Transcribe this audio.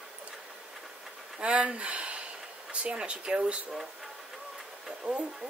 See how much he goes for. But, oh.